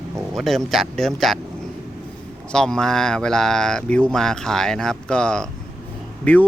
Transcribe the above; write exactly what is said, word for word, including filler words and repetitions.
โอ้โหเดิมจัดเดิมจัด ซ่อมมาเวลาบิวมาขายนะครับ ก็ บิว